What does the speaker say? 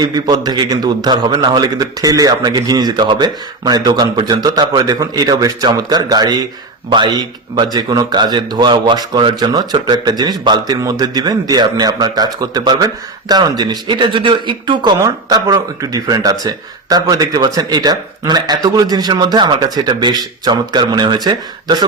বিপদ থেকে কিন্তু উদ্ধার হবে, না হলে কিন্তু ঠেলে আপনাকে নিয়ে যেতে হবে মানে দোকান পর্যন্ত। তারপরে দেখুন এটাও বেশ চমৎকার, গাড়ি, বাইক বা যে কোনো কাজের ধোয়া ওয়াশ করার জন্য ছোট্ট একটা জিনিস বালতির মধ্যে দিবেন, দিয়ে আপনি আপনার কাজ করতে পারবেন। দারুণ জিনিস। এটা যদিও একটু কমন, তারপরেও একটু ডিফারেন্ট আছে। তারপরে দেখতে পাচ্ছেন এটা, মানে এতগুলো জিনিসের মধ্যে আমার কাছে এটা বেশ চমৎকার মনে হয়েছে। দর্শক।